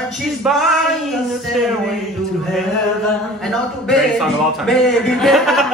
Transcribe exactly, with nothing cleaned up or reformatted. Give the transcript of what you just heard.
She's buying a stairway to heaven. And now to baby, Greatest song of all time. Baby, baby.